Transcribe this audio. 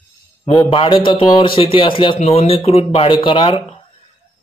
व भाडे तत्वावर शेती असल्यास नोंदणीकृत भाडे करार.